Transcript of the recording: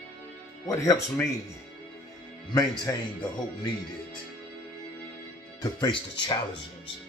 What helps me maintain the hope needed to face the challenges